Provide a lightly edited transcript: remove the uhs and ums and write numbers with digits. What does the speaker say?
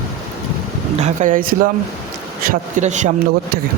ঢাকায় আইছিলাম সাতক্ষীরা শ্যামনগর থেকে।